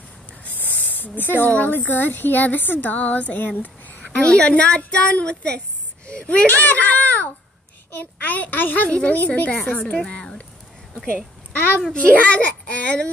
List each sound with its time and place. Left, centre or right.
0.6 s a sound: left
1.5 s a child's voice: left
6.4 s speech: left
8.8 s a child's voice: left
9.9 s speech: centre
11.9 s a child's voice: left